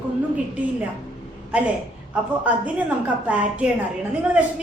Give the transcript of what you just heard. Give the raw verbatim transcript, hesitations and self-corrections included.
ഒന്നും കിട്ടിയില്ല, അല്ലേ? അപ്പോൾ അതിന് നമുക്ക് ആ പാറ്റേൺ അറിയണം. നിങ്ങൾ വിഷമി.